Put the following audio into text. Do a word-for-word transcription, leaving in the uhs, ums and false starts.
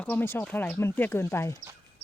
ก็ไม่ชอบเท่าไหร่ มันเตี้ยเกินไป